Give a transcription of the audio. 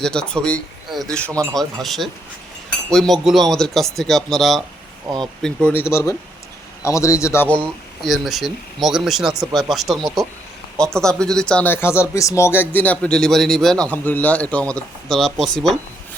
যেটা ছবি দৃশ্যমান হয়, ভাসে, ওই মগগুলো আমাদের কাছ থেকে আপনারা প্রিন্ট করে নিতে পারবেন। আমাদের এই যে ডাবল ইয়ের মেশিন, মগের মেশিন আছে প্রায় 5টার মতো। অর্থাৎ আপনি যদি চান 1000 পিস মগ একদিনে আপনি ডেলিভারি নেবেন, আলহামদুলিল্লাহ এটাও আমাদের দ্বারা পসিবল।